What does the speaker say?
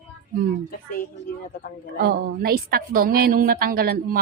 Kasi hindi natatanggalan. Oo, na-stuck doon. Ngayon, nung natanggalan,